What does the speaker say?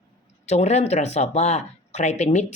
จงเริ่มตรวจสอบว่าใครเป็นมิตร